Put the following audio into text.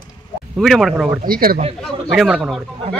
Video ಮಾಡ್ಕೊಂಡು ಹೋಗ್ಬಿಡ್ತೀನಿ. ಈ ಕಡೆ ಬಾ. ವಿಡಿಯೋ ಮಾಡ್ಕೊಂಡು ಹೋಗ್ಬಿಡ್ತೀನಿ.